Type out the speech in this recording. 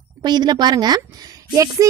இப்போ இதில் பாருங்கள், எக்ஸ்.